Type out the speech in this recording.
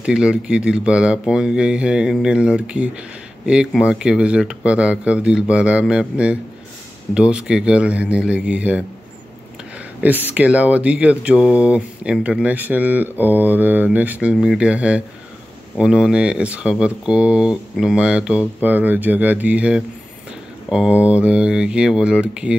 लड़की दिलबारा पहुंच गई है। इंडियन लड़की एक माह के विज़िट पर आकर दिलबारा में अपने दोस्त के घर रहने लगी है। इसके अलावा दीगर जो इंटरनेशनल और नेशनल मीडिया है उन्होंने इस खबर को नुमाया तौर पर जगह दी है और ये वो लड़की।